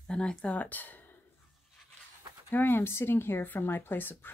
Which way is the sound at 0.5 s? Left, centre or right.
Left.